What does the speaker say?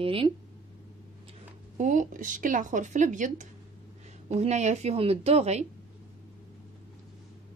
دايرين، وشكل آخر في الأبيض، وهنايا فيهم ال doré.